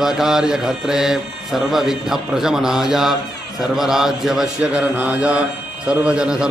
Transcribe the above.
सर्वकार्यकर्त्रे सर्वविघ्नप्रशमनाय सर्वराज्यवश्यकरणाय सर्वजन।